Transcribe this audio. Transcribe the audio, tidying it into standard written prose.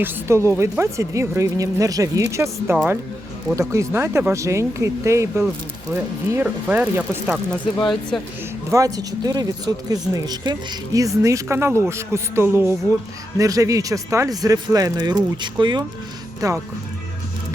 Столовий 22 гривні, нержавіюча сталь. Отакий, знаєте, важенький tableware, якось так називається. 24% знижки. І знижка на ложку столову. Нержавіюча сталь з рифленою ручкою. Так.